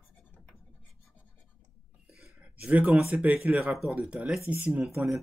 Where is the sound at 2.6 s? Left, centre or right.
Centre.